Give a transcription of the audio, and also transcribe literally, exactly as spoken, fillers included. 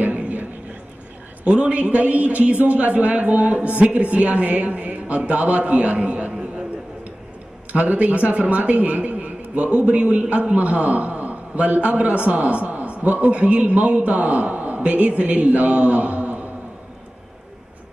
है। उन्होंने कई चीज़ों का जो है वो जिक्र किया है और दावा किया है। हज़रत ईसा फरमाते हैं, व उबरिउल अकमहा वल अबरसा व उहयिल मौता बिइज़्निल्लाह।